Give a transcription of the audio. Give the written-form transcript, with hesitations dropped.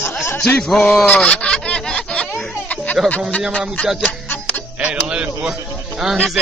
Chief Hoy. Yo, ¿cómo se llama la muchacha? Hey, don't let it work. Ah. He's